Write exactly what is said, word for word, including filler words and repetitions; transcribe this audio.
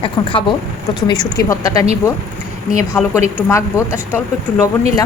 এখন খাবো। প্রথমে শুটকি ভর্তাটা নিব, নিয়ে ভালো করে একটু মাখবো, তার সাথে অল্প একটু লবণ নিলাম।